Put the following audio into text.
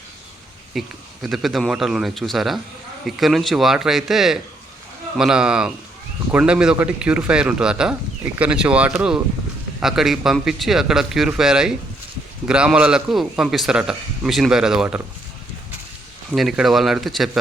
పెద్ద పెద్ద మోటార్లు ఉన్నాయి చూసారా. ఇక్కడ నుంచి వాటర్ అయితే మన కొండ మీద ఒకటి ప్యూరిఫైయర్ ఉంటుందట. ఇక్కడ నుంచి వాటరు అక్కడికి పంపించి అక్కడ ప్యూరిఫైయర్ అయ్యి గ్రామాలకు పంపిస్తారట మిషన్ భగీరథ వాటర్. నేను ఇక్కడ వాళ్ళని అడిగితే చెప్పారు.